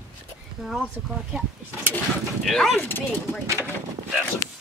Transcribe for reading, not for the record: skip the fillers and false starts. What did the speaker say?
They're also called catfish too. Yeah. That one's big right there. That's a